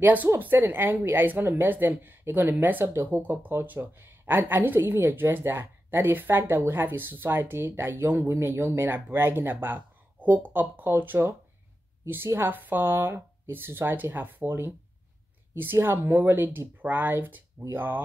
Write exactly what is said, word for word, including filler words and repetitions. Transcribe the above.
They are so upset and angry that it's going to mess them, it's going to mess up the hookup culture. And I need to even address that. That the fact that we have a society that young women, young men are bragging about hookup culture. You see how far the society have fallen. You see how morally deprived we are.